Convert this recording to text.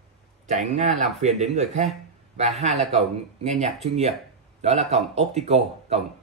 tránh làm phiền đến người khác. Và hai là cổng nghe nhạc chuyên nghiệp, đó là cổng optical, cổng.